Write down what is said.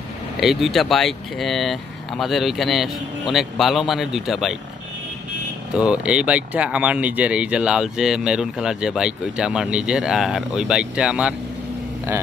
এই দুইটা বাইক আমাদের ওইখানে অনেক ভালো মানের দুইটা বাইক। তো এই বাইকটা আমার নিজের, এই যে লাল যে মেরুন কালার যে বাইক, ওইটা আমার নিজের। আর ওই বাইকটা আমার।